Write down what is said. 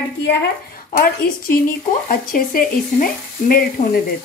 किया है और इस चीनी को अच्छे से इसमें मेल्ट होने देते।